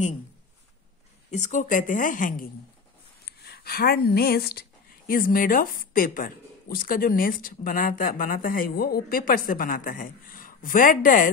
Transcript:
इसको कहते हैं hanging. Her nest is made of paper. उसका जो नेस्ट बनाता है वो पेपर से बनाता है। Where does